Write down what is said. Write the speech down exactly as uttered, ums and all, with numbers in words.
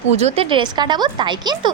পুজোতে ড্রেস কাটাবো, তাই কিন্তু।